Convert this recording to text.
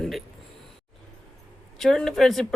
చూడండి ఫ్రెండ్స్, ఇప్పుడు.